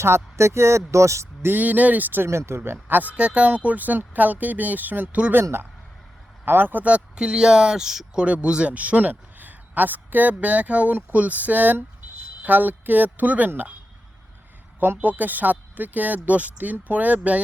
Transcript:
7 থেকে 10 দিনের স্টেটমেন্ট তুলবেন। আজকে অ্যাকাউন্ট করছেন, কালকেই ব্যাংক স্টেটমেন্ট তুলবেন না। আমার কথা ক্লিয়ার করে বুঝেন, শুনেন। আজকে ব্যাংক অ্যাকাউন্ট খুলছেন, কালকে তুলবেন না। কমপক্ষে 7 থেকে 10 দিন পরে ব্যাংক।